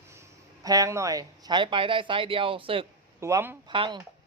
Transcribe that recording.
แพงหน่อยใช้ไปได้ไซส์เดียวสึกหลวมพัง